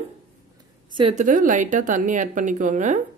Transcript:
சேர்த்துட்டு லைட்டாக தண்ணி ஆட் பண்ணிக்கோங்க.